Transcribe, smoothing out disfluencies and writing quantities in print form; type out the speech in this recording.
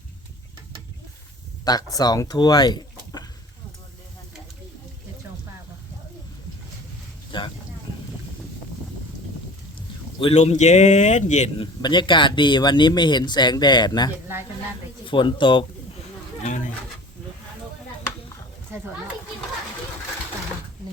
ตักสองถ้วย จ้ะ อุ้ย ลมเย็นเย็น บรรยากาศดี วันนี้ไม่เห็นแสงแดดนะ เย็นหลายขนาดเลย ฝนตก นี่ ใส่ถั่วเนาะ